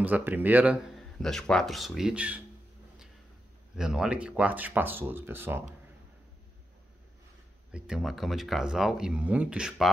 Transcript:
Vamos à primeira das quatro suítes. Vendo? Olha que quarto espaçoso, pessoal. Aí tem uma cama de casal e muito espaço.